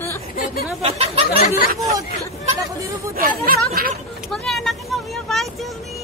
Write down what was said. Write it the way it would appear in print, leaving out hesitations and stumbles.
Kenapa? Takut direbut. Takut direbut ya? Takut. Makanya anaknya nggak punya pacar nih.